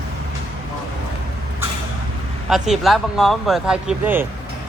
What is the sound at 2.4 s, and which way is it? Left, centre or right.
Speech, centre.